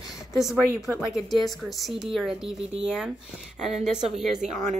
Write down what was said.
This is where you put like a disc or a CD or a DVD in. And then this over here is the on.